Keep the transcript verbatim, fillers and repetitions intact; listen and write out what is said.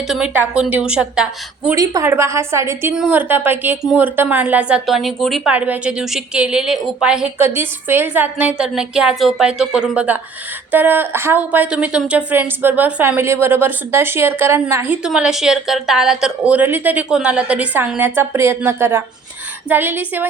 तुम्ही टाकून देऊ शकता. गुढीपाडवा हा साडेतीन मुहूर्तापैकी एक मुहूर्त मानला जातो आणि गुढीपाडव्याच्या दिवशी केलेले उपाय हे कधीच फेल जात नाही. तर नक्की हाच उपाय तो करून बघा. तर हा उपाय तुम्ही तुमच्या फ्रेंड्सबरोबर, फॅमिलीबरोबर सुद्धा शेअर करा. नाही तुम्हाला शेअर करता आला तर ओरली तरी कोणाला तरी सांगण्याचा प्रयत्न करा. झालेली सेवा.